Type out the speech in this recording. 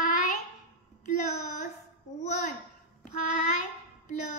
5 plus 1, 5 plus.